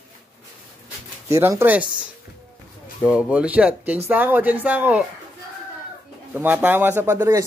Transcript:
Tirang tres. Double shot. Change na ako, change na ako. Tumatama sa pader, guys.